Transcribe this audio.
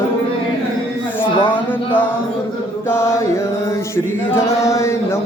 स्वानंदामृताय श्रीधराय.